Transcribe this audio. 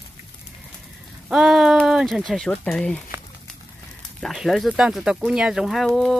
Ơ, chân chạy số tới. Là lỡ số tăng tao cũng nhà giống hai ô.